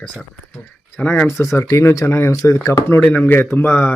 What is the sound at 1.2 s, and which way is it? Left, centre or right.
Speech, left.